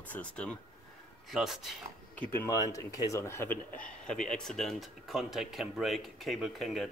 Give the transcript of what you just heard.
System. Just keep in mind, in case of a heavy, heavy accident, contact can break, cable can get